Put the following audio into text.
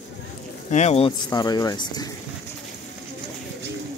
Вулиця Стара Єврейська.